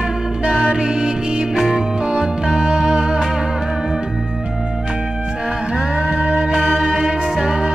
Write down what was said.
Dari ibu kota. Sehelai.